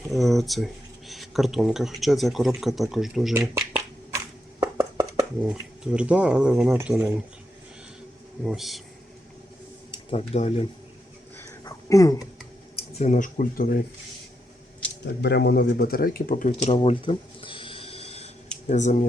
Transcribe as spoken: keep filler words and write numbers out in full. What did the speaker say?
Е, цей, картонка. Хоча ця коробка також дуже, о, тверда, але вона тоненька. Ось. Так, далі. Це наш культовий. Так, беремо нові батарейки по півтора вольта. Я заміряв.